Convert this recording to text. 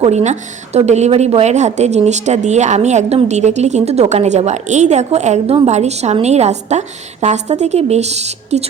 করি না। তো ডেলিভারি বয়ের হাতে জিনিসটা দিয়ে আমি একদম ডিরেক্টলি কিন্তু দোকানে যাবো। আর এই দেখো একদম বাড়ির সামনেই রাস্তা, রাস্তা থেকে বেশ কিছু।